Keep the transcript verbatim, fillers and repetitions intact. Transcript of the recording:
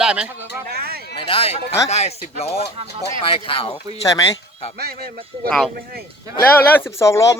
ได้ไหม ไม่ได้ ฮะ ได้สิบล้อเพราะป้ายขาว ใช่ไหม ไม่ไม่มาทุกวัน เอา นี้ไม่ให้ แล้วแล้วสิบสองล้อ